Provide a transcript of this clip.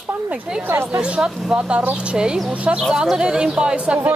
Չէի կարող, ես շատ վատառողջ էի ու շատ ծանր էր իմ պայուսակները։